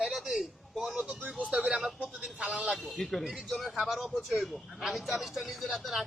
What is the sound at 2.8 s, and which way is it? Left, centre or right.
Speech, centre.